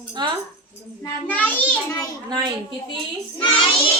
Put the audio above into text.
हा? 9. किती?